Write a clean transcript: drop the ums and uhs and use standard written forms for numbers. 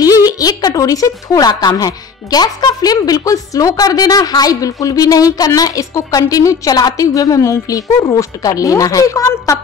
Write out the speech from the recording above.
लिए ये एक कटोरी से थोड़ा कम है। गैस का फ्लेम बिल्कुल स्लो कर देना, हाई बिल्कुल भी नहीं करना। इसको कंटिन्यू चलाते हुए हमें मूंगफली को रोस्ट कर लेना है। मूंगफली को हम तब